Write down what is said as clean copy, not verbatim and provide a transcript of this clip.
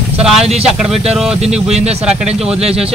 Sir ఆమె తీసి అక్కడ పెట్టారు, దీనికి పోయింది సార్, అక్కడి నుంచి వదిలేసేసి.